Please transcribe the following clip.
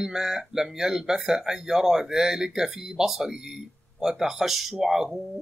لم يلبث أن يرى ذلك في بصره وتخشعه.